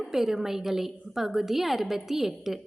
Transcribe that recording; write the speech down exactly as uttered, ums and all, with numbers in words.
பெருமைகளை பகுதி அறுபத்தி எட்டு.